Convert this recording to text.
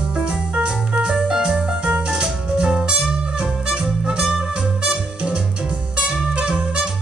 (no speech)